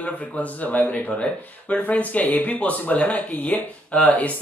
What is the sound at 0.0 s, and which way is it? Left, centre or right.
Speech, left.